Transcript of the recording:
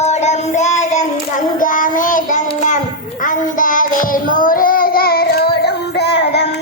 ஓடும் ரதம் தங்கமே தங்கம், அந்த வேல் முருகரோடும் ரதம்.